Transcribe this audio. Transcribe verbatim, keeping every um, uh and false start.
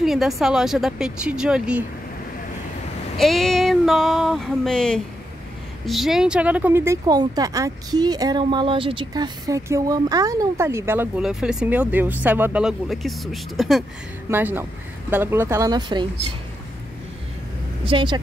Linda essa loja da Petit Jolie. Enorme! Gente, agora que eu me dei conta, aqui era uma loja de café que eu amo. Ah, não, tá ali, Bela Gula. Eu falei assim, meu Deus, saiu a Bela Gula, que susto. Mas não, Bela Gula tá lá na frente. Gente, a